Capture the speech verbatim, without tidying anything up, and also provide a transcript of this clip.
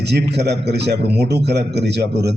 જીભ ખરાબ કરી છે, આપણું મોઢું ખરાબ કરી છે, આપણું હૃદય.